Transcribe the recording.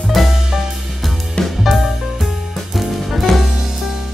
(no speech)